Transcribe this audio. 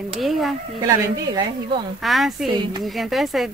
Bendiga. Que la bendiga, es Ivonne. Ah, sí. Entonces.